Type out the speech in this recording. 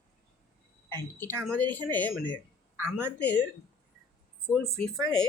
And এটা আমাদের এখানে মানে আমাদের ফুল ফ্রি ফায়ারে।